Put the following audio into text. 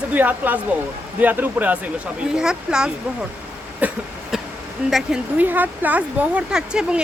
2 had plus বহর, 2 হাতের উপরে আছে এগুলো সবই। 2 হাত প্লাস বহর। দেখেন 2 হাত প্লাস বহর থাকছে এবং।